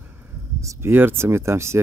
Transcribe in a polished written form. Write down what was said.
С перцами там всякими.